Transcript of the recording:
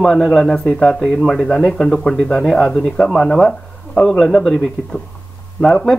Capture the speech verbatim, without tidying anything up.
ಮಾನಗಳನ್ನು ಸಹಿತ ಆತ ಏನು ಮಾಡಿದ್ದಾನೆ, ಕಂಡುಕೊಂಡಿದ್ದಾನೆ ಆಧುನಿಕ ಮಾನವ. ಅವುಗಳನ್ನು ಬರಿಬೇಕಿತ್ತು. ನಾಲ್ಕನೇ.